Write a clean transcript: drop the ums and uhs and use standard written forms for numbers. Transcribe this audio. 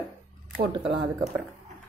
போட்டுக்கலாம். அதுக்கப்புறம்.